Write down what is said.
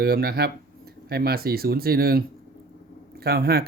ดิมนะครับ ให้มา 40 41 95